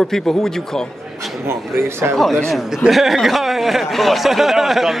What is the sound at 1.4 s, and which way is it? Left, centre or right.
Speech, right.